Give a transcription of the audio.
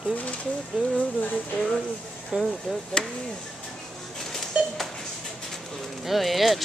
Oh yeah.